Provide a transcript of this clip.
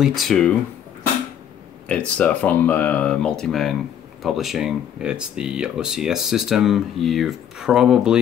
Two. It's from Multiman Publishing. It's the OCS system. You've probably